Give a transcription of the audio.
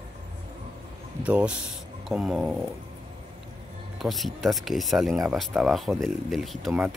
Dos como cositas que salen hasta abajo del jitomate.